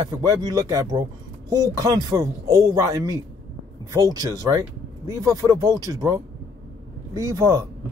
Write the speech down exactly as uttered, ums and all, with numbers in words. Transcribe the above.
Wherever you look at, bro. Who comes for old rotten meat? Vultures, right? Leave her for the vultures, bro. Leave her.